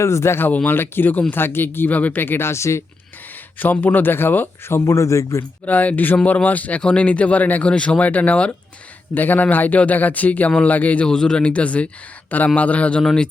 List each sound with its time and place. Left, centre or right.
0.0 s speech: left
0.5 s a man's voice: left
1.9 s a man's voice: left
2.2 s speech: left
2.5 s speech: left
3.6 s a man's voice: left
4.7 s speech: left
5.6 s a man's voice: left
9.1 s a man's voice: left
11.1 s speech: centre
13.0 s speech: centre